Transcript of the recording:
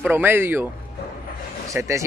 Promedio, 700.